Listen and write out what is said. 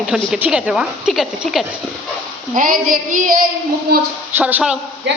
থলিকে ঠিক আছে মা, ঠিক আছে, ঠিক আছে। এই যে কি এই মুখ মোচ। সরো সরো।